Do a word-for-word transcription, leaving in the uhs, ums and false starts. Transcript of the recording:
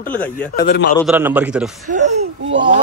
लगाई है। अगर मारो जरा नंबर की तरफ।